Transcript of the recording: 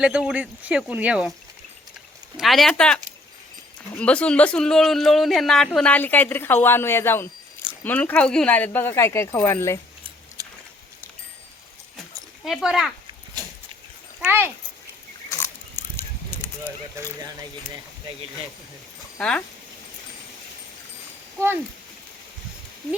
तर उडीद शेकून घ्यावं. आणि आता बसून बसून लोळून लोळून ह्यांना आठवण आली काहीतरी खाऊ आणूया जाऊन, म्हणून खाऊ घेऊन आलेत. बघा काय काय खाऊ आणलंय. हे पोरा काय? हा. कोण?